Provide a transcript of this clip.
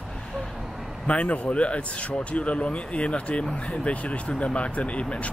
Meine Rolle als Shorty oder Longy, je nachdem, in welche Richtung der Markt dann eben entsprechend.